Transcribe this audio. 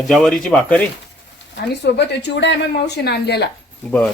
ज्वारीची भाकर आहे. आणि सोबत चिवडा आहे मग मावशीने आणलेला. बर.